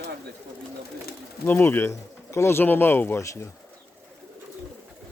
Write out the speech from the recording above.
No mówię, kolorze ma mało właśnie.